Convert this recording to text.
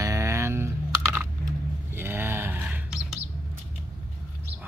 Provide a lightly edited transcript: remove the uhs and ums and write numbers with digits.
And yeah.